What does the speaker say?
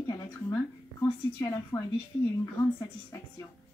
À l'être humain constitue à la fois un défi et une grande satisfaction.